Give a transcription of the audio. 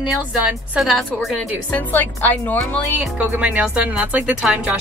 Nails done, so that's what we're gonna do. Since like I normally go get my nails done and that's like the time Josh